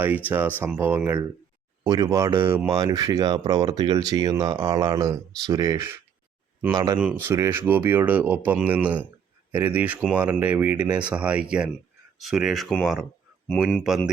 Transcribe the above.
സഹായിച്ച സംഭവങ്ങൾ. ഒരുപാട് മാനുഷിക പ്രവർത്തികൾ ചെയ്യുന്ന ആളാണ് സുരേഷ്. നടൻ സുരേഷ് ഗോപിയോട് ഒപ്പം നിന്ന് രതീഷ് കുമാറിന്റെ വീടിനെ സഹായിക്കാൻ സുരേഷ് കുമാർ മുൻപന്തി.